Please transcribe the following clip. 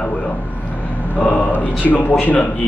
하고요. 이 지금 보시는 이